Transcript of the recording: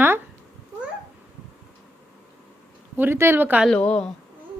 ಹಾಂ, ಉರಿತಾ ಇಲ್ವಾ ಕಾಲು?